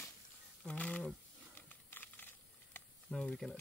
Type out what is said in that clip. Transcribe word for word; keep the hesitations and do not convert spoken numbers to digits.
Uh, no, we cannot.